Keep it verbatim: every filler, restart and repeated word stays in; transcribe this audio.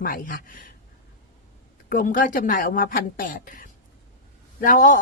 ใหม่ค่ะ กรมก็จำหน่ายออกมาพันแปด เราเอา